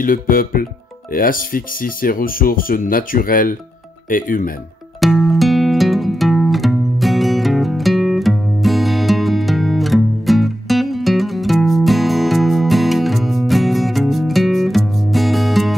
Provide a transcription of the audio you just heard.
Le peuple et asphyxie ses ressources naturelles et humaines.